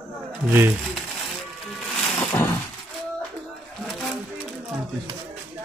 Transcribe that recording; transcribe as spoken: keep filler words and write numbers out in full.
जी।